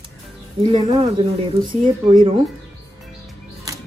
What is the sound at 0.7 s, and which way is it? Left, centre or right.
Speech, right.